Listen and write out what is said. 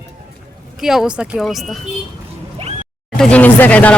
কি অবস্থা, কি অবস্থা! একটা জিনিস দেখায়, দাঁড়াও।